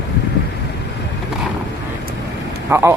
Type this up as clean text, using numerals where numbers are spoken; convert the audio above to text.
เอา